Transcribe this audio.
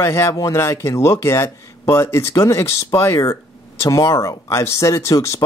I have one that I can look at, but it's going to expire tomorrow. I've set it to expire.